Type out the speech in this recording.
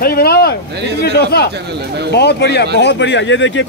सही बना हुआ है इडली डोसा, बहुत बढ़िया बहुत बढ़िया। ये देखिए।